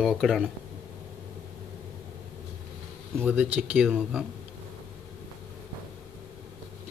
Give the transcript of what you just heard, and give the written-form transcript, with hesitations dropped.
ലോക്കഡാണ്. നമുക്കിത് ചെക്ക് ചെയ്ത് നോക്കാം.